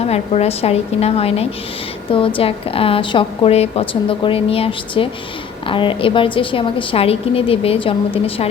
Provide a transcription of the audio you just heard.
এরপর আর শাড়ি কিনা হয় নাই। তো যাক, শখ করে পছন্দ করে নিয়ে আসছে। আর এবার যে সে আমাকে শাড়ি কিনে দিবে, জন্মদিনে শাড়ি।